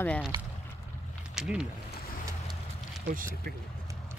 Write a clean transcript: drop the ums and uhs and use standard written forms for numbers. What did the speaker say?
Bene. Linda. Oh shit.